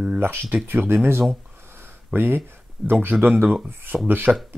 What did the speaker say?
L'architecture des maisons. Vous voyez? Donc je donne une sorte de